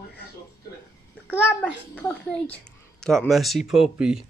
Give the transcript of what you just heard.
Look at that messy puppy. That messy puppy.